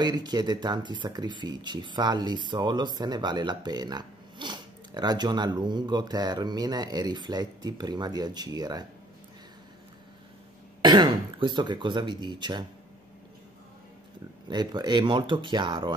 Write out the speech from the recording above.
Richiede tanti sacrifici, falli solo se ne vale la pena. Ragiona a lungo termine e rifletti prima di agire. Questo che cosa vi dice? È molto chiaro.